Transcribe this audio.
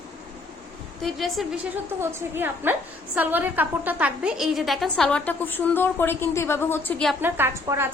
তো এই ড্রেসের বিশেষত্ব হচ্ছে কি আপনার সালোয়ারের কাপড়টা থাকবে। এই যে দেখেন সালোয়ারটা খুব সুন্দর করে কিন্তু এভাবে হচ্ছে গিয়ে আপনার কাজ করা আছে।